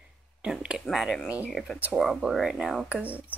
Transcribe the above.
Don't get mad at me if it's horrible right now, because it's